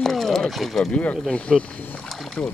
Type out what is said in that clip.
Tak, się zrobił jak Jeden krótki.